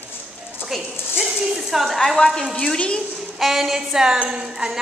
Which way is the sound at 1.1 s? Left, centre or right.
Centre.